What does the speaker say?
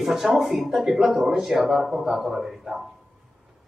Facciamo finta che Platone ci abbia raccontato la verità.